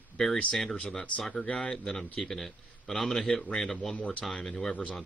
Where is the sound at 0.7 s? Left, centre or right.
Centre.